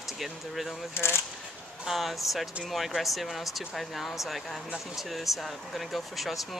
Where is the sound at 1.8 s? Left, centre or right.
Centre.